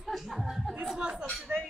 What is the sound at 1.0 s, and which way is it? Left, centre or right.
Chatter, right.